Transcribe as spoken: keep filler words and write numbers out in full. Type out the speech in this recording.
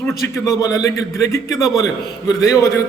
ശുശ്രൂഷിക്കുന്നത് പോലെ അല്ലെങ്കിൽ ഗ്രഹിക്കുന്ന പോലെ ഒരു ദൈവവചന.